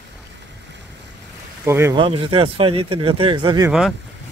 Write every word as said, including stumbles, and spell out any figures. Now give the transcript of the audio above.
Powiem wam, że teraz fajnie ten wiaterek zawiewa.